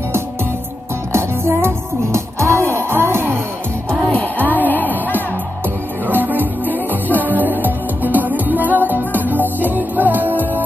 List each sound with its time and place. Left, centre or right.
1.1 s music: right
4.1 s music: left
6.0 s music: right